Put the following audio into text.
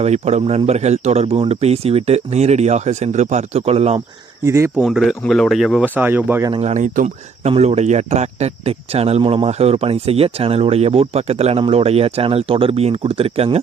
தேவைப்படும் நண்பர்கள் தொடர்பு கொண்டு பேசிவிட்டு நேரடியாக சென்று பார்த்து கொள்ளலாம். இதே போன்று உங்களுடைய விவசாய உபகரணங்கள் அனைத்தும் நம்மளுடைய tractor tech channel மூலமாக விற்பனை செய்ய சேனலுடைய போர்ட் பக்கத்தில் நம்மளுடைய சேனல் தொடர்பு எண் கொடுத்துருக்காங்க.